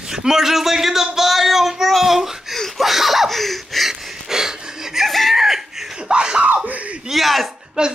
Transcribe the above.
Merch is link in the bio, bro. It's here. Yes, let's